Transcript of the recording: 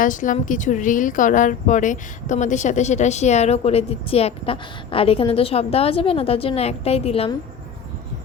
আসলাম কিছু রিল করার পরে তোমাদের সাথে সেটা শেয়ারও করে দিচ্ছি একটা। আর এখানে তো সব দেওয়া যাবে না, তার জন্য একটাই দিলাম।